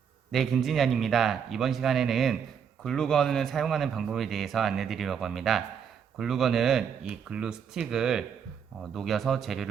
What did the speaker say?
네, 김진현입니다. 이번 시간에는 글루건을 사용하는 방법에 대해서 안내드리려고 합니다. 글루건은 이 글루 스틱을 녹여서 재료를